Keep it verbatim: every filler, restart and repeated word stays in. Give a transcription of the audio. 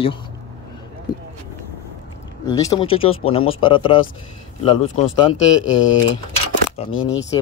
Listo, muchachos, ponemos para atrás la luz constante. Eh, también hice